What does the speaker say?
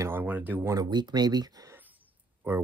I want to do one a week maybe, or